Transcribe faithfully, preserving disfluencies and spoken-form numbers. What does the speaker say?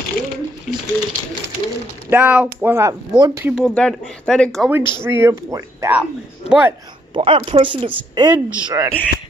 Now we'll have more people than than it going to the airport now. But one person is injured.